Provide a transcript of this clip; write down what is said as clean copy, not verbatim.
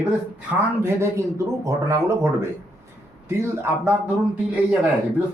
এবারে স্থান ভেদে কিন্তু ঘটনাগুলো ঘটবে। তিল আপনার ধরুন তিল এই জায়গায় আছে, বৃহস্পতি।